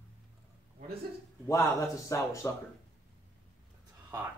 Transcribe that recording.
What is it? Wow, that's a sour sucker. It's hot.